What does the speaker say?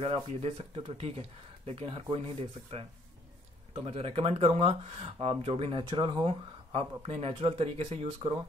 अगर आप ये दे सकते हो तो ठीक है, लेकिन हर कोई नहीं दे सकता है। तो मैं तो रेकमेंड करूँगा आप जो भी नेचुरल हो आप अपने नेचुरल तरीके से यूज़ करो।